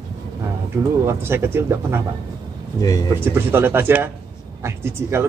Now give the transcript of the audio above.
Nah, dulu waktu saya kecil tidak pernah, Pak. Bersih-bersih toilet aja, jijik. Kalau